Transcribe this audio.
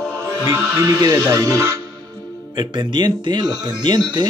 Mira qué detalle, mira. El pendiente, los pendientes.